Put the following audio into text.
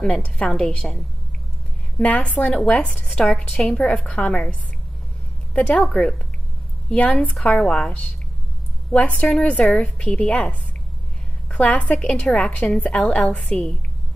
Foundation, Massillon West Stark Chamber of Commerce, the Dell Group, Young's Car Wash, Western Reserve PBS, Classic Interactions LLC,